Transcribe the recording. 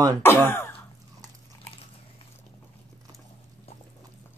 On, go on.